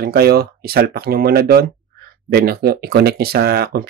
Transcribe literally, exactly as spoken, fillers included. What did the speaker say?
Rin kayo, isalpak nyo muna doon. Then, i-connect nyo sa computer.